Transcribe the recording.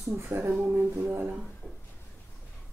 Suferă în momentul ăla.